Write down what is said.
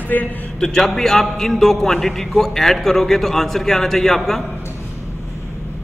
तो जब भी आप इन दो क्वांटिटी को ऐड करोगे तो आंसर क्या आना चाहिए आपका?